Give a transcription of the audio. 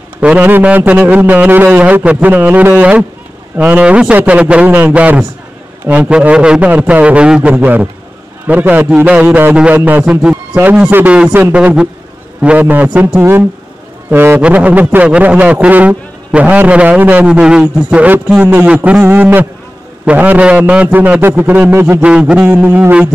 Oon ani maantana cilmi aanu leeyahay, kartina aanu leeyahay, aana ugu soo talagalay inaan Gaaris oo maaragtaa ugu gargaaro. Marka haddii Ilaah yidhaahdo, waad mahadsantihiin saad ii soo dhaweyseen, boqolki waa mahadsantihiin. Qoraxda, waqtiga qoraxdaa kulul, waxaan rabaa inaan ina weydiisto codkiina iyo kurihiinna. Waxaan rabaa maanta inaad dadka kale meesha joogin kurihiinna ii weydi.